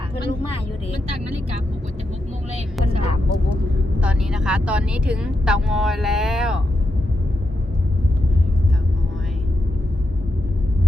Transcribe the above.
เพิ่นลงมาอยู่เด้ มันตั้งนาฬิกาปลุกไว้แต่6 โมงแรก เพิ่นถามบ่บ่ ตอนนี้นะคะ ตอนนี้ถึงเตางอยแล้ว เตางอย